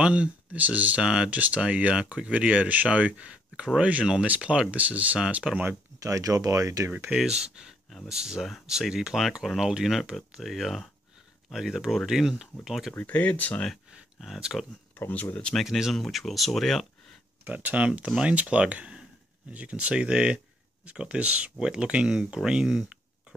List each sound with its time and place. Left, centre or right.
0.0 s speech: right
0.6 s speech: right
1.0 s speech: centre
1.3 s speech: right
5.5 s speech: centre
6.0 s speech: right
7.2 s speech: centre
12.9 s speech: left
14.5 s speech: centre
15.0 s speech: left
15.6 s speech: centre
17.5 s speech: right; by 22.9 s centre